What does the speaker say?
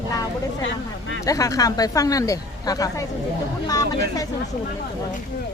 ລາວບໍ່ໄດ້ໃສ່ລະຫັດ. แต่ขาข้ามไปฝั่งนั้นเด้ ขาข้าม บ่ได้ใส่ 00 แต่พุ่นมามันได้ใส่ 00 เลย.